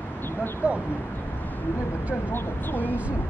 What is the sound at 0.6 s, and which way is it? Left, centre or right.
Speech, right.